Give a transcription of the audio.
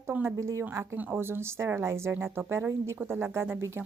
Itong nabili yung aking ozone sterilizer na to, pero hindi ko talaga nabigyan.